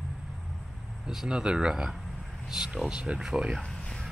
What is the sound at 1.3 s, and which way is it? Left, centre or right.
Speech, centre.